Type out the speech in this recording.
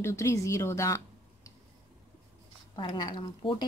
3 0 தான். பாருங்கள், நம்ம போட்டே.